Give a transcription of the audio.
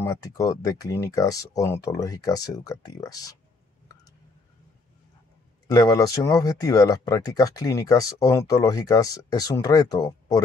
De clínicas odontológicas educativas. La evaluación objetiva de las prácticas clínicas odontológicas es un reto por